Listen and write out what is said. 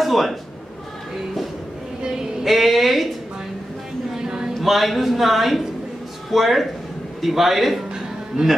One. 8 minus 9 squared divided 9.